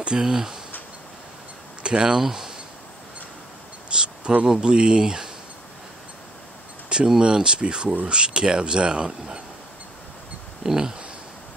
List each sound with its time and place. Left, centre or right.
0.0 s speech: centre
1.8 s speech: centre
3.9 s cricket: right
4.6 s speech: right
7.1 s speech: centre
10.6 s speech: centre